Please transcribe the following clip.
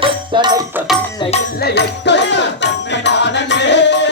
தடைத்த பிள்ளை இல்லை. தன்னை நானே.